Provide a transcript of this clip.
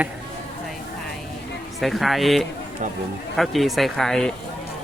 ใส่ไข่ ใส่ไข่ ครับผม ข้าวจีใส่ไข่